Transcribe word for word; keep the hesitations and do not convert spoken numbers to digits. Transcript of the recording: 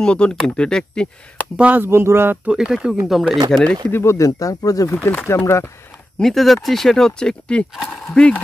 মতন, কিন্তু এটা একটি বাস বন্ধুরা। তো এটাকেও কিন্তু আমরা এইখানে রেখে দিব। দেন তারপরে যে ভেহিকেলসটি আমরা নিতে যাচ্ছি সেটা হচ্ছে একটি বিগ।